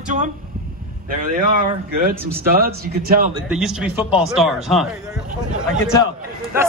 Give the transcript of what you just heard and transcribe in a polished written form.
To them. There they are. Good. Some studs. You could tell they used to be football stars, huh? I could tell. That's